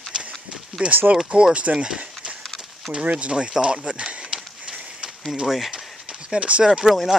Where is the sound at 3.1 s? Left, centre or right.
Right.